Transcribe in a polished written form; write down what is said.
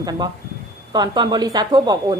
กันบ่ ตอนบริษัทโทรบอกโอน